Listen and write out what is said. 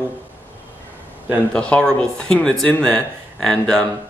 Than the horrible thing that's in there, and